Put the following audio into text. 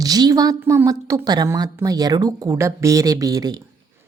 ಜೀವಾತ್ಮ ಮತ್ತು ಪರಮಾತ್ಮ ಎರಡೂ ಕೂಡ ಬೇರೆ ಬೇರೆ.